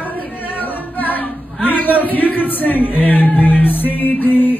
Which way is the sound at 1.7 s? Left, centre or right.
Left.